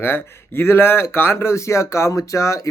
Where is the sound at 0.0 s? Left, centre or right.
Left.